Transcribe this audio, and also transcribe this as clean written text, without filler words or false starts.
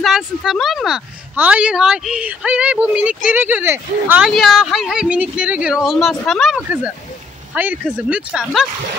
Dersin, tamam mı? Hayır hayır. Hayır hayır, bu miniklere göre. Alya, hayır hayır, miniklere göre olmaz, tamam mı kızım? Hayır kızım, lütfen bak.